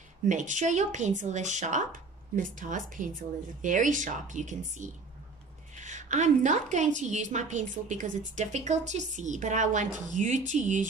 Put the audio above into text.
Make sure your pencil is sharp. Miss Tarr's pencil is very sharp, you can see. I'm not going to use my pencil because it's difficult to see, but I want you to use